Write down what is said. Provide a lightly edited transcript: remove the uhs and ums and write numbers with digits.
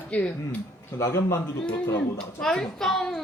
낙엽만두도 그렇더라고. 맛있어.